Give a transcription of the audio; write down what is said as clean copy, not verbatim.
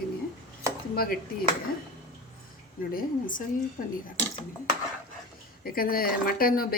ತುಂಬ ಗಟ್ಟಿ ಇದೆ ನೋಡಿ. ನಾನು ಸ್ವಲ್ಪ ನೀರು ಹಾಕ್ತೀನಿ, ಯಾಕಂದರೆ ಮಟನ್ನು.